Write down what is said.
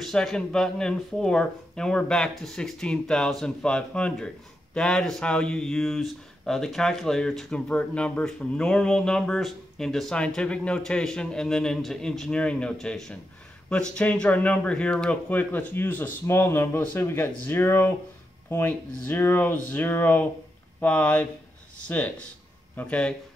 Second button and 4, and we're back to 16,500. That is how you use the calculator to convert numbers from normal numbers into scientific notation and then into engineering notation. Let's change our number here real quick. Let's use a small number. Let's say we got 0.0056, okay?